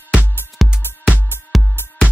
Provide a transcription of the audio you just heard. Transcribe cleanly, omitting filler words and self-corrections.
(no speech)